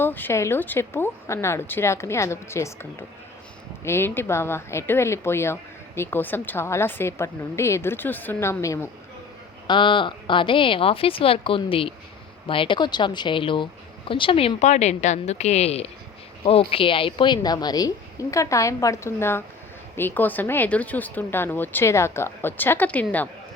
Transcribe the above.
శైలు చెప్పు అన్నాడు చిరాకుని అదుపు చేసుకుంటూ. ఏంటి బావా ఎటు వెళ్ళిపోయావు? నీకోసం చాలాసేపటి నుండి ఎదురు చూస్తున్నాం మేము. అదే ఆఫీస్ వర్క్ ఉంది, బయటకు వచ్చాం శైలు, కొంచెం ఇంపార్టెంట్ అందుకే. ఓకే అయిపోయిందా మరి? ఇంకా టైం పడుతుందా? నీకోసమే ఎదురు చూస్తుంటాను వచ్చేదాకా, వచ్చాక తిందాం.